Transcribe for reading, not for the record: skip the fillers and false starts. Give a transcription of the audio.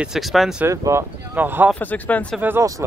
It's expensive, but not half as expensive as Oslo.